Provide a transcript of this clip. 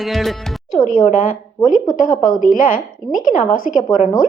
ஸ்டோரியோட ஒலி புத்தக பகுதியில் இன்னைக்கு நான் வாசிக்க போகிற நூல்.